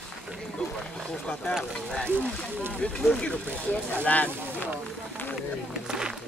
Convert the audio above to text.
Kuka täällä on lämmin? Nyt munkin rupeaa lämmin.